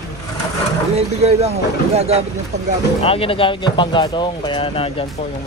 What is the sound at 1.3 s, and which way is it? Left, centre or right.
Speech, centre.